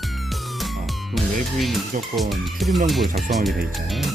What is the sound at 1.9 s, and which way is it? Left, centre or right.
Speech, right.